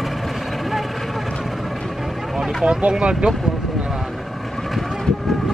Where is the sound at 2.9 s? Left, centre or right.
Right.